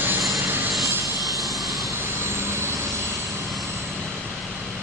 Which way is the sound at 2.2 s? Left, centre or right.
Right.